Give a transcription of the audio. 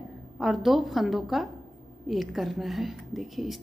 और 2 फंदों का एक करना है। देखिए इस।